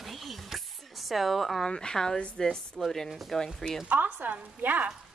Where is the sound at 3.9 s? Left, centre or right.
Right.